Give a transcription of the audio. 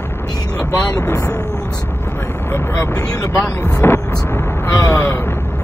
Eating abominable foods,